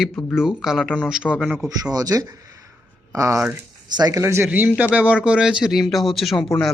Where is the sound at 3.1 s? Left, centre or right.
Right.